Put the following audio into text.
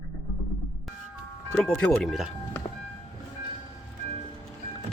그럼 뽑혀버립니다.